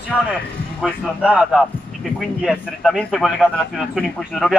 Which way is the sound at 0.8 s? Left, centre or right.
Centre.